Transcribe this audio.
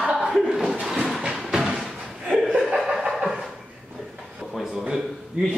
뻔했어. 이게.